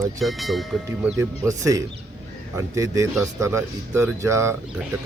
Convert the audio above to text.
चौकटीमध्ये बसेल आणि ते देत असताना इतर ज्या घटक.